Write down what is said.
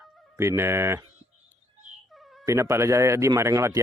പിന്നെ പല ജാതി മരങ്ങൾ.